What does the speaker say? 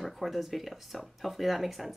Record those videos. So hopefully that makes sense.